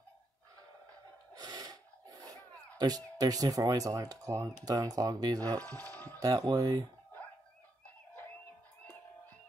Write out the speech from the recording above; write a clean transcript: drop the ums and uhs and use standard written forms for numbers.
There's different ways I like to unclog these up. That way.